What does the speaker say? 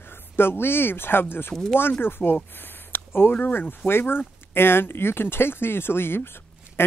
The leaves have this wonderful odor and flavor, and you can take these leaves and